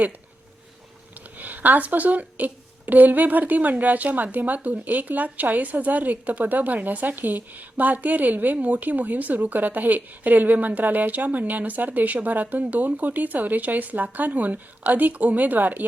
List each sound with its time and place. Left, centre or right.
1.1 s speech: right